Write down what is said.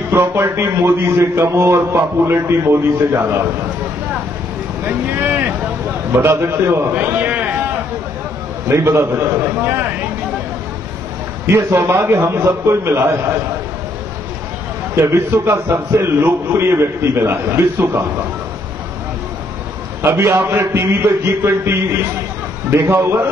Property Modi से कम हो और पॉपुलैरिटी मोदी से ज्यादा हो? बता सकते हो आप? नहीं बता सकते। ये सौभाग्य हम सबको ही मिला है कि विश्व का सबसे लोकप्रिय व्यक्ति मिला है, विश्व का। अभी आपने टीवी पे G20 देखा होगा ना।